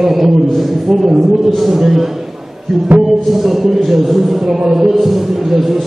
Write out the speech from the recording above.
E que foram lutas também que o povo de Santo Antônio de Jesus, o trabalhador de Santo Antônio de Jesus.